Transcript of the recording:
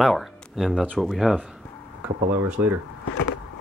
Hour. And that's what we have a couple hours later.